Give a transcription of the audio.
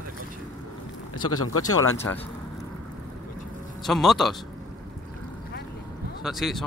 ¿Eso qué son, coches o lanchas? Son motos. Sí, son.